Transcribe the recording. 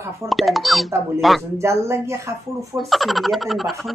কাপড় তাইন আনতা ভুলি গেছইন, যার লাগিয়া কাপড় উপর ছিড়িয়া তাইন বাসন।